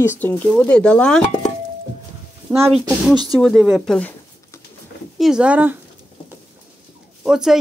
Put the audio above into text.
Їстоньки води дала, навіть по кружці води випили. І зараз оце.